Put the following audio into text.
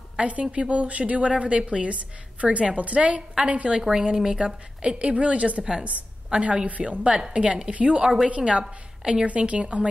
I think people should do whatever they please. For example, today, I didn't feel like wearing any makeup. It really just depends on how you feel. But again, if you are waking up and you're thinking, oh my